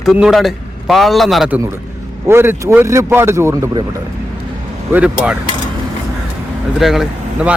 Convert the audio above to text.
തിന്നൂടാണ്, പള്ള നിറ തിന്നൂട്. ഒരുപാട് ചോറുണ്ട് പ്രിയപ്പെട്ടവർ, ഒരുപാട്. മനസ്സിലായി? ഞങ്ങൾ?